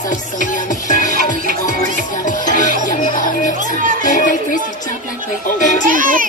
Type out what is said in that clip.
So, so yummy. Know you want this yummy, yummy all your time. They frisky, drop like weight.